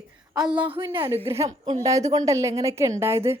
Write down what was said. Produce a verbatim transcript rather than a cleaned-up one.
അള്ളാഹുവിന്റെ അനുഗ്രഹം ഉണ്ടായത് കൊണ്ടല്ലേ ഇങ്ങനെയൊക്കെ ഉണ്ടായത്.